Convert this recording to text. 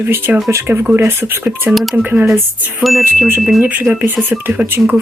Oczywiście łapeczkę w górę, subskrypcję na tym kanale z dzwoneczkiem, żeby nie przegapić następnych odcinków.